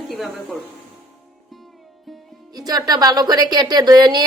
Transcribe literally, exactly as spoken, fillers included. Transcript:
কিভাবে করব। ইঁচড়টা ভালো করে কেটে ধুয়ে নিয়ে।